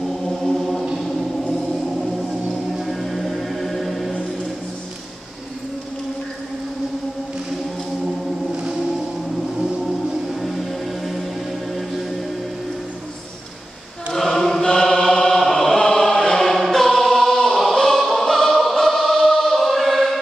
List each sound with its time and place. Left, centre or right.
0.3 s music: centre
0.9 s choir: centre
2.8 s music: centre
14.1 s choir: centre
17.7 s music: centre
18.5 s choir: centre